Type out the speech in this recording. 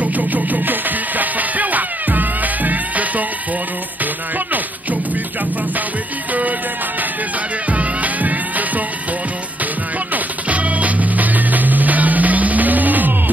Jumping Jack Frost, you what? The song for no tonight. Come now. Jumping Jack Frost away the girl them and like this are the the song for no tonight. Come now.